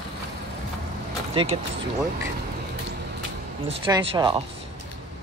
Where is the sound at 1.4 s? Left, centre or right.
Centre.